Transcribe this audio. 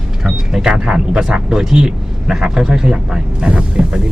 ครับ ในการผ่านอุปสรรคโดยที่นะครับ ค่อยๆ ขยับไปนะครับขยับไป